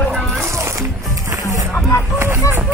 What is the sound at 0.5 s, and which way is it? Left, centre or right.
Music, right.